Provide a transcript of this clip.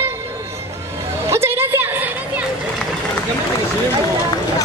Muchas gracias.